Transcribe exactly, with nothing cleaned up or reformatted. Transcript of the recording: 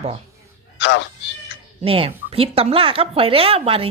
บ่ ครับ แน่ผิดตำรากับข่อยแล้วบัดนี้